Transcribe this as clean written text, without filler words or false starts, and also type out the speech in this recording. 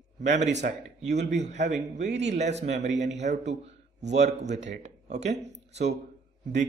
Memory side, you will be having very less memory and you have to work with it. Okay, so the